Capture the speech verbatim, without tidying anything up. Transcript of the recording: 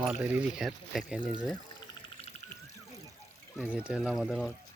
আমাদের ইরি ক্ষেত দেখেন, এই যে এই যেটা হলো আমাদের।